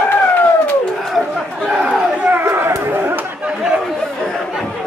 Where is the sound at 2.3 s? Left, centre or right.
Right.